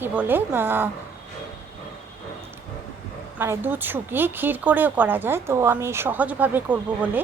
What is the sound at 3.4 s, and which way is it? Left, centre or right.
Speech, centre.